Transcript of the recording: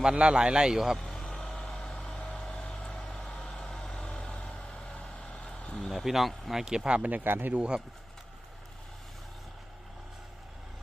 วันละหลายไร่อยู่ครับ เดี๋ยวพี่น้องมาเก็บภาพบรรยากาศให้ดูครับ